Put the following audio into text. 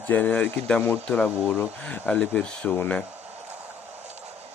Che dà molto lavoro alle persone.